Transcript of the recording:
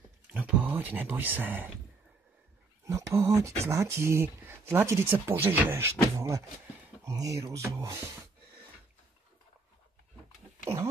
No pojď, neboj se. No pojď, zlatí, zlatí, teď se pořežeš, ty vole. Měj rozum. No.